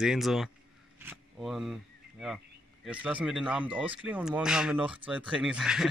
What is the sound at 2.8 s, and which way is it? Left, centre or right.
Speech, centre.